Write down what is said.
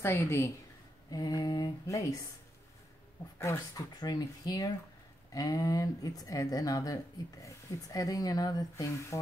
Idea, lace, of course, to trim it here, and it's adding another thing for.